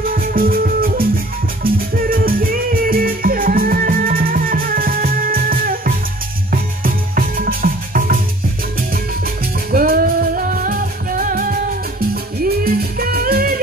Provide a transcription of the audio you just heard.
Gelapnya.